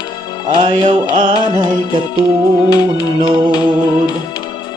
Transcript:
Ayaw anay katunod.